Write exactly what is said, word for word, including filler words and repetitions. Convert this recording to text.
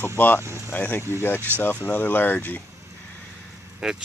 A button. I think you got yourself another largie. It